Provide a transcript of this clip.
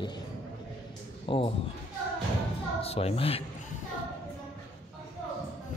โอ้ สวยมาก